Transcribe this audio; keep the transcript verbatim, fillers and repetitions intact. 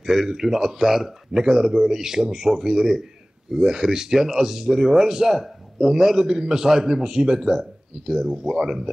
Feridüddin Attar, ne kadar böyle İslam sofileri ve Hristiyan azizleri varsa onlar da bir mesaipli musibetle gittiler bu, bu alemde.